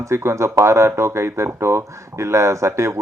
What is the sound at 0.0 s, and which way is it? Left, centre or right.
Speech, right.